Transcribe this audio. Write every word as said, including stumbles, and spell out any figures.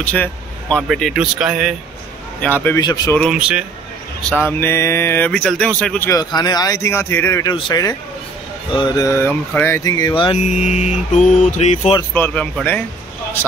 कुछ है वहाँ पे, टेटूस का है, यहाँ पे भी सब शोरूम से। सामने अभी चलते हैं उस साइड कुछ खाने। I think हाँ थिएटर वेटर उस साइड है। और हम खड़े हैं I think one two three fourth floor पे हम खड़े हैं।